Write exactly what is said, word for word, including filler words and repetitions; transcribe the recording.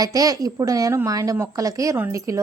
అయితే ఇప్పుడు నేను మాండి మొక్కలకి రెండు కిలో.